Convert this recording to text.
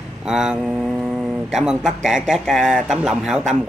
Cảm ơn tất cả các tấm lòng hảo tâm.